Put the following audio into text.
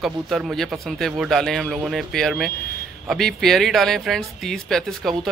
कबूतर मुझे पसंद थे वो डाले हैं हम लोगों ने पेयर में। अभी पेयर ही डाले हैं फ्रेंड्स, 30-35 कबूतर।